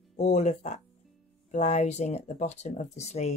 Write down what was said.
All of that blousing at the bottom of the sleeve.